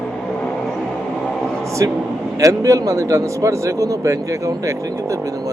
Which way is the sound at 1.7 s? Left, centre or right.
Right.